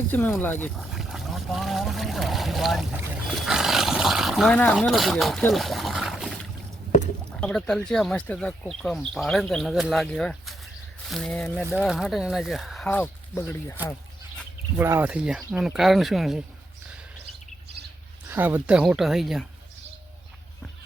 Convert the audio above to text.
છે એવું લાગે. ના ના, મેલો કરી ખેલો. આપણે તલચિયા મસ્ત હતા, કોક આમ ભાળે ને તો નજર લાગે હવે. અને મેં દવા છાંટે ને એના જે હાવ બગડી ગયા, હાવ બળાવા થઈ ગયા. એનું કારણ શું છે? હા, બધા હોટા થઈ ગયા.